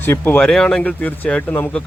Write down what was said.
Ship വരികയാണെങ്കിൽ തീർച്ചയായിട്ടും നമുക്ക്.